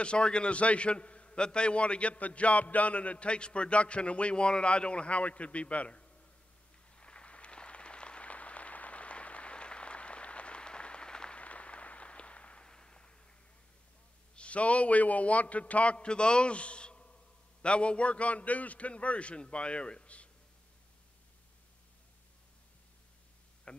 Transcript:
This organization that they want to get the job done, and it takes production, and we want it. I don't know how it could be better. So we will want to talk to those that will work on dues conversion by areas. And